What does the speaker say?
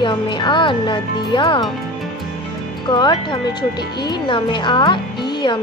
में आ नदियाँ। क ठ में छोटी ई न में आ ई।